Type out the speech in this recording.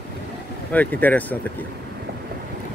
Olha que interessante aqui.